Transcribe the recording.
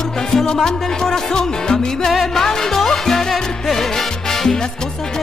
Tan solo manda el corazón, a mí me mandó quererte. Y las cosas de